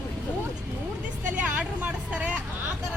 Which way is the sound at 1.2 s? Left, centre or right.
Centre.